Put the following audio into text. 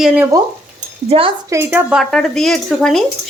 নেব। জাস্ট এইটা বাটার দিয়ে একটুখানি।